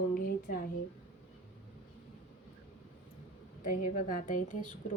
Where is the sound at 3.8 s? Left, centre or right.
Left.